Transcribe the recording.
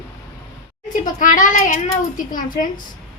இப்போ கடால எண்ணெய் ஊற்றிக்கலாம் ஃப்ரெண்ட்ஸ்.